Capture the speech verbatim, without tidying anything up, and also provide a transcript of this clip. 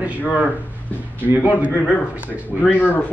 Is your, I mean, you're going to the Green River for six weeks. Green River.